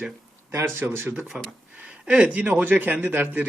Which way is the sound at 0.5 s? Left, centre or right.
Right.